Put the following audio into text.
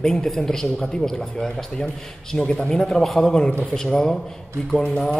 20 centros educativos de la ciudad de Castellón, sino que también ha trabajado con el profesorado y con la